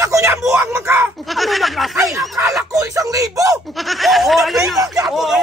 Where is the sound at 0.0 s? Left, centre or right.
Right.